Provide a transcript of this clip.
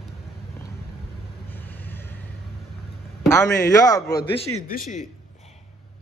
I mean, yeah, bro, this shit.